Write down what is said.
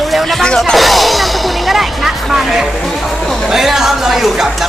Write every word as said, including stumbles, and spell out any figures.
เร็วๆนะบางช้างนามสกุลนี้ก็ได้นะบาง วันนี้นะครับเราอยู่กับนัก